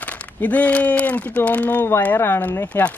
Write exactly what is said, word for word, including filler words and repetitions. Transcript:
ഇത് എനിക്ക് തോന്നുന്നു വയറാണെന്ന്. യാ.